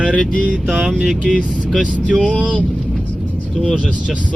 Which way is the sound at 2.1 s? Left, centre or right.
Right.